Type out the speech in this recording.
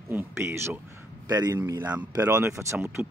un peso per il Milan, però noi facciamo tutto.